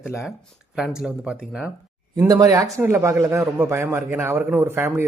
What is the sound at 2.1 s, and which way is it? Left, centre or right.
Speech, right.